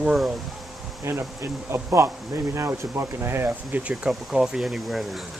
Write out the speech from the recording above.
World, and a buck, maybe now it's a buck and a half, and get you a cup of coffee anywhere in the world.